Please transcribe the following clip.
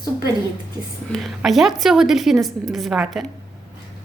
Супер рідкісний. А як цього дельфіна звати?